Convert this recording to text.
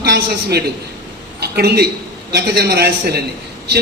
Conscious mind అక్కడ ఉంది గత జన్మ రహస్యాలన్నీ.